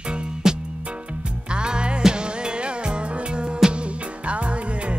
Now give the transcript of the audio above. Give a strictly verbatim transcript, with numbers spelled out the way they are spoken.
I, oh, oh, yeah.